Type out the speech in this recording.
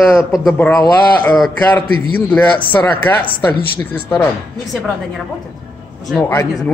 Подобрала карты вин для 40 столичных ресторанов. Не все, правда, не работают. Ну,